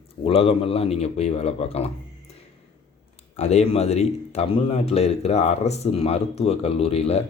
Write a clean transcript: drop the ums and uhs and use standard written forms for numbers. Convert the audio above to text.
உலகமெல்லாம் நீங்கள் போய் வேலை பார்க்கலாம். அதே மாதிரி தமிழ்நாட்டில் இருக்கிற அரசு மருத்துவக் கல்லூரியில்.